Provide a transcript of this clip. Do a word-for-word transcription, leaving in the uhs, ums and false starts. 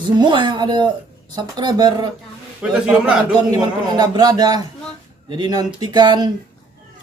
Semua yang ada subscriber, Kita sium lah, penonton dimanapun Anda berada. Jadi nantikan.